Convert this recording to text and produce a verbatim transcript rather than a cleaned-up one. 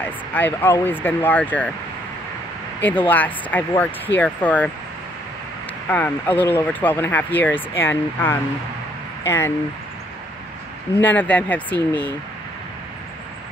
I've always been larger. In the last, I've worked here for um, a little over twelve and a half years, and, um, and none of them have seen me.